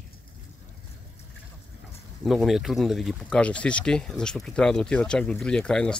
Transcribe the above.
Много ми е трудно да ви ги покажа всички, защото трябва да отида чак до другия край на